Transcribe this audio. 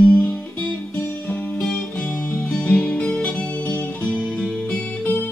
(no speech)